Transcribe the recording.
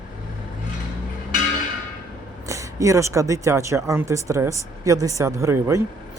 Іграшка дитяча антистрес 50 гривень.